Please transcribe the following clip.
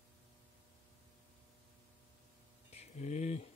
Okay.